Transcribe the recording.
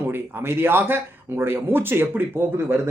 மூடி அமைதியாக உங்களுடைய மூச்சு எப்படி போகுது வருது.